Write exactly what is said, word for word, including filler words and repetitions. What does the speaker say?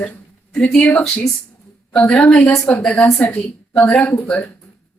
तृतीय बक्षीस पंधरा महिला स्पर्धकांसाठी पंधरा कुकर.